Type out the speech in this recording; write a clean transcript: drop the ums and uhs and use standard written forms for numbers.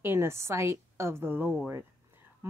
in the sight of the Lord.